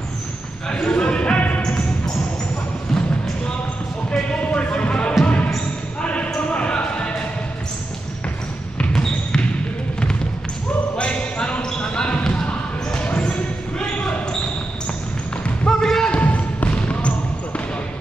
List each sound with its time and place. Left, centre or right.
0.7 s basketball bounce: left
4.1 s music: left
5.2 s basketball bounce: left
8.9 s basketball bounce: centre
11.0 s basketball bounce: left
15.6 s basketball bounce: centre
16.1 s basketball bounce: left